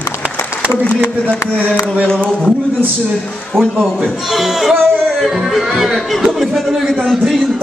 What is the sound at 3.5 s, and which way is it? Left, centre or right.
Speech, centre.